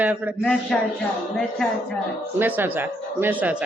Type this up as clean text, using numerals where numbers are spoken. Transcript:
આપણે. મેસા ચા, મેસા ચા. મેસા ચા, મેસા ચા.